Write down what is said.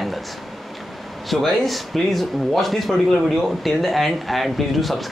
Angles. So guys, please watch this particular video till the end and please do subscribe.